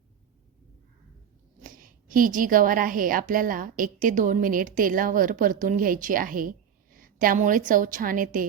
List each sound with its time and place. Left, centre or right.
1.6 s a woman's voice: right